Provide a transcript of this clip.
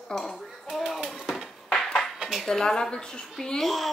Oh, oh. Mit der Lala willst du spielen?